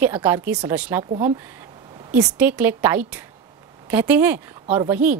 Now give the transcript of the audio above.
के आकार की संरचना को हम स्टेक्लेक्टाइट कहते हैं, और वहीं